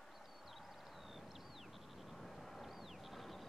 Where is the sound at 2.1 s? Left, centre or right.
Centre.